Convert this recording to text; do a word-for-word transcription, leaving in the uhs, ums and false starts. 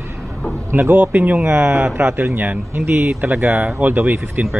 Nag-open yung uh, throttle niyan, hindi talaga all the way fifteen percent.